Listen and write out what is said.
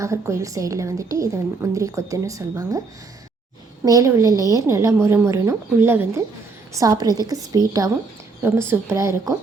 நாகர்கோயில் சைடில் வந்துட்டு இதை வந்து முந்திரி கொத்துன்னு சொல்லுவாங்க. மேலே உள்ள லேயர் நல்லா மொறு மொறுனும் உள்ளே வந்து சாப்பிட்றதுக்கு ஸ்வீட்டாகவும் ரொம்ப சூப்பராக இருக்கும்.